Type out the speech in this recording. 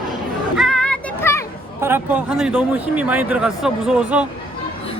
아, 내 팔! 팔 아파? 하늘이 너무 힘이 많이 들어갔어? 무서워서?